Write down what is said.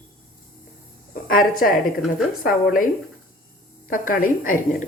അരച്ചാണ് എടുക്കുന്നത്. സവോളയും തക്കാളിയും അരിഞ്ഞെടുക്കും.